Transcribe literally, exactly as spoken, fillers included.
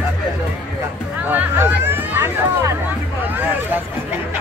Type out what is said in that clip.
Agora.